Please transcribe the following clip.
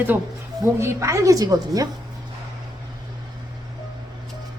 또 목이 빨개지거든요.